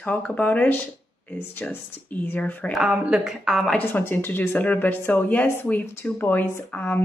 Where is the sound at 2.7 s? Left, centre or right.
Centre.